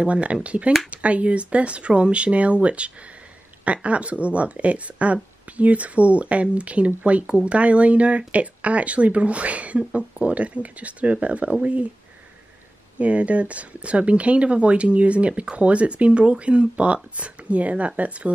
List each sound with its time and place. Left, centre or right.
0.0 s speech: right
13.0 s speech: right